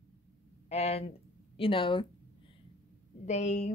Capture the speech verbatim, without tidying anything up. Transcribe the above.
And, you know, they